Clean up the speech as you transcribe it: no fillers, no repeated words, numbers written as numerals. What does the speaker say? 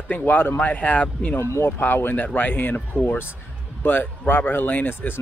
I think Wilder might have, you know, more power in that right hand, of course, but Robert Helenius is